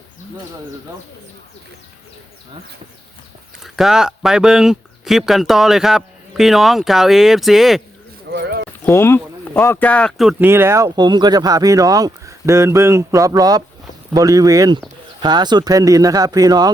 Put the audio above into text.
ก็ไปเบิงคลิปกันต่อเลยครับ พี่น้องชาว AFC ผมออกจากจุดนี้แล้ว ผมก็จะพาพี่น้องเดินบึงรอบๆบริเวณผาสุดแผ่นดินนะครับ พี่น้อง